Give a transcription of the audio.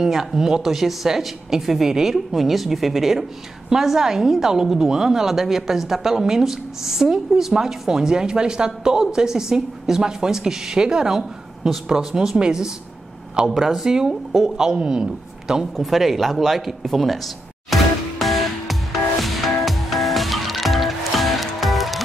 Linha Moto G7 em fevereiro, no início de fevereiro, mas ainda ao longo do ano ela deve apresentar pelo menos 5 smartphones e a gente vai listar todos esses 5 smartphones que chegarão nos próximos meses ao Brasil ou ao mundo. Então confere aí, larga o like e vamos nessa.